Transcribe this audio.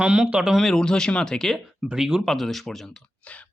সম্মুখ তটভূমির ঊর্ধ্বসীমা থেকে ভৃগুর পাদদেশ পর্যন্ত।